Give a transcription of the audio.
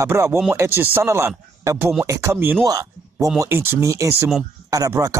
Abere a wɔn akyi Sunderland ɛbɔ mu ɛka 2 a wɔn ntumi nsi mu adabraka.